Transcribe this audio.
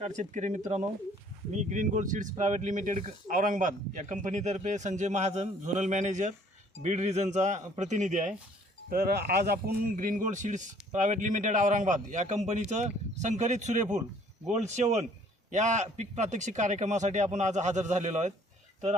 नमस्कार शेतकरी मित्रांनो, मी green gold seeds private limited Aurangabad या कंपनीतर्फे संजय महाजन, झोनल मॅनेजर, बीड रिजनचा प्रतिनिधी आहे. तर आज आपण green gold seeds private limited Aurangabad या कंपनीचं संकरित सूर्यफूल गोल्ड 7 या पीक प्रात्यक्षिक कार्यक्रमासाठी आपण आज हजर झालेलो आहेत. तर